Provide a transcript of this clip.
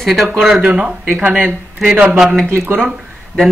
Set up করার জন্য এখানে থ্রি ডট বাটনে ক্লিক করুন, দেন।